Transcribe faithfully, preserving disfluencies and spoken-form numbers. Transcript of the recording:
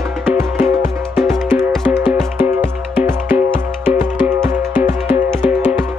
(no speech)